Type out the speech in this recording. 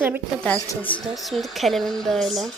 Birlikte ders çalışacağız. Şimdi kalemim böyle.